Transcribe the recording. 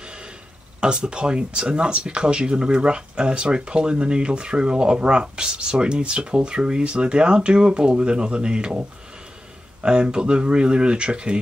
as the point, and that's because you're going to be pulling the needle through a lot of wraps, so it needs to pull through easily. They are doable with another needle, but they're really, really tricky.